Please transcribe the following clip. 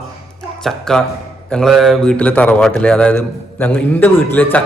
ചക്ക ഞങ്ങളെ വീട്ടിലെ തറവാട്ടിലെ, അതായത് ഞങ്ങൾ എന്റെ വീട്ടിലെ.